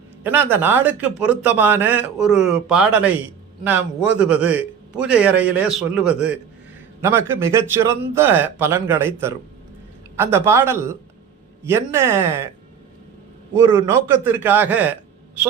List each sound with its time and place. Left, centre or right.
0.2 s a man's voice: centre
13.5 s speech: centre